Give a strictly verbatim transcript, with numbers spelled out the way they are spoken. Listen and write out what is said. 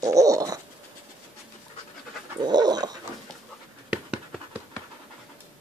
Oh. Oh.